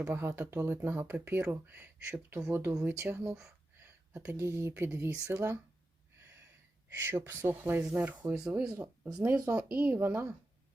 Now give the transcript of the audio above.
Багато туалетного папіру, щоб ту воду витягнув, а тоді її підвісила, щоб сохла і зверху, і знизу, і вона.